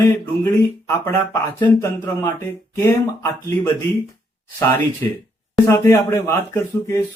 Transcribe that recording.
ડુંગળી આપણા પાચન તંત્ર માટે કેમ આટલી બધી સારી છે. સાથે આપણે વાત કરશું કે.